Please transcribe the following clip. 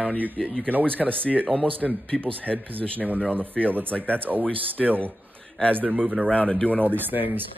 You can always kind of see it almost in people's head positioning when they're on the field. It's like that's always still as they're moving around and doing all these things.